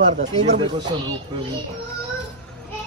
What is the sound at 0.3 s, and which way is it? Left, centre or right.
Speech, centre.